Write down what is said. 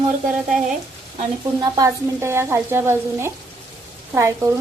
वर करत आहे आणि पुन्हा 5 मिनटं या खालच्या बाजूने फ्राय करून.